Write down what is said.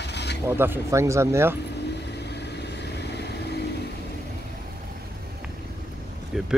A lot of different things in there. Got